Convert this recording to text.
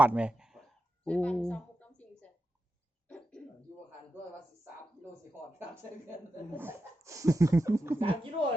ดแหม โอ้ อยู่หันด้วยว่าสิ3 กิโลสิฮอดครับใช่กัน 3 กิโล